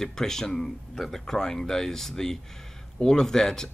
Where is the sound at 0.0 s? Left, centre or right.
Centre.